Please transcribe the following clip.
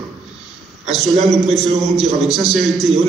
À cela, nous préférons dire avec sincérité et